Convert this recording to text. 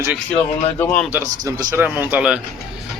Będzie chwila wolnego mam, teraz tam też remont, ale.